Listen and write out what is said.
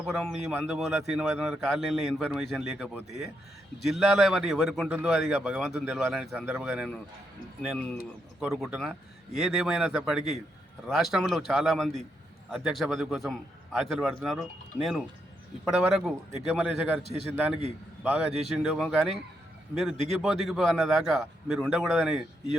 పురం ఈ మందుమూల శ్రీనివాసనగర్ కాలనీలో ఇన్ఫర్మేషన్ లేకపోతే జిల్లాలో మరి ఎవరికి ఉంటుందో అది ఇక భగవంతుని తెలవాలని సందర్భంగా నేను కోరుకుంటున్నా. ఏదేమైనా చెప్పటికీ రాష్ట్రంలో చాలామంది అధ్యక్ష పదవి కోసం ఆశలు పడుతున్నారు. నేను ఇప్పటి వరకు యజ్ఞమల్లేశ గారు చేసిన దానికి బాగా చేసిండేమో, కానీ మీరు దిగిపో దిగిపో అన్నదాకా మీరు ఉండకూడదని ఈ.